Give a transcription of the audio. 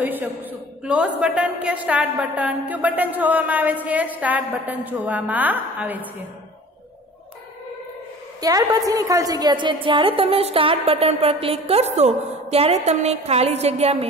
જોઈ શકશું? Close button કે સ્ટાર્ટ બટન? કયું બટન જોવામાં આવે છે? સ્ટાર્ટ બટન જોવામાં આવે છે. ત્યાર પછીની ખાલી જગ્યા છે, જ્યારે તમે સ્ટાર્ટ બટન પર ક્લિક કરશો ત્યારે તમને ખાલી જગ્યા.